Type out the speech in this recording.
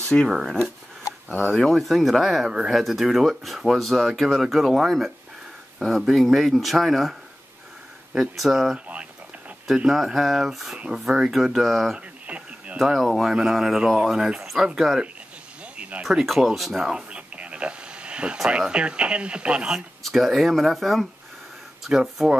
Receiver in it. The only thing that I ever had to do to it was give it a good alignment. Being made in China, it did not have a very good dial alignment on it at all, and I've got it pretty close now. But it's got AM and FM. It's got a